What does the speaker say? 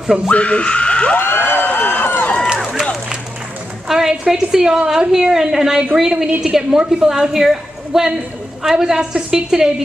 From Fitness. All right, it's great to see you all out here, and I agree that we need to get more people out here. When I was asked to speak today